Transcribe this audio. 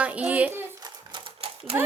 İyi. Öldür.